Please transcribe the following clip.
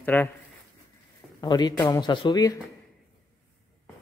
Ahorita vamos a subir.